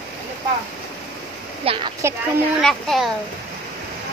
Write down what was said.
Ano pa? Lang, akyat ko muna, hell.